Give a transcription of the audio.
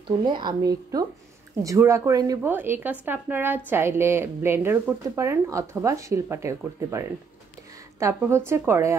তুলে আমি একটু ঝুড়া করে নিব। এই কাজটা আপনারা চাইলে ব্লেন্ডারও করতে পারেন অথবা শিলপাটেও করতে পারেন। তারপর হচ্ছে কড়াই।